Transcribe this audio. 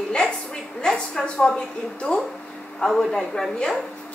Let's transform it into our diagram here.